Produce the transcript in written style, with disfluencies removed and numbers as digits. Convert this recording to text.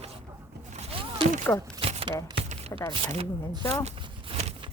힘껏 네, 페달을 밟으면서.